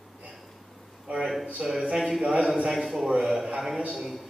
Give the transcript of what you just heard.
Yeah. All right, so thank you guys, and thanks for having us. And